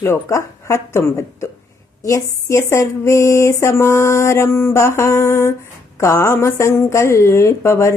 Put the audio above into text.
ಶ್ಲೋಕ 19. ಯಸ್ಯ ಸರ್ವೇ ಸಮಾರಂಭಃ ಕಾಮಸಂಕಲ್ಪವರ್ಜಿತಃ.